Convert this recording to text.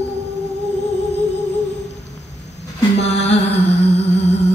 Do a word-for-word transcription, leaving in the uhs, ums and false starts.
Ma.